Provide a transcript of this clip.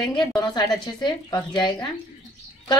दोनों साइड अच्छे से पक जाएगा।